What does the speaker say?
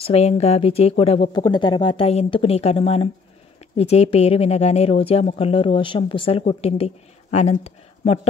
స్వయంగా విజయ్ కూడా ఒప్పుకున్న తర్వాత ఎందుకు నీకు అనుమానం? విజయ్ పేరు వినగానే రోజా ముఖంలో రోషం బుసలు కొట్టింది. అనంత్.